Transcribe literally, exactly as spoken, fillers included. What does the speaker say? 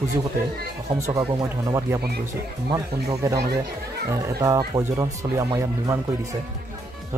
সুযোগতে অসম চৰকাৰকো মই ধন্যবাদ জ্ঞাপন কৰিছোঁ, ইমান সুন্দৰকৈ তেওঁলোকে এটা পৰ্যটনস্থলী আমাৰ ইয়াত নিৰ্মাণ কৰি দিছে।